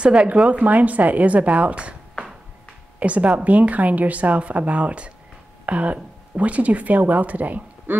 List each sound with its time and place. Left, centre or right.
0.0 s a woman's voice: centre
3.0 s a woman's voice: right